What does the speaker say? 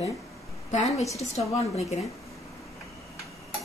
Pan வச்சுட்டு stove on பண்ணிக்கிறேன்.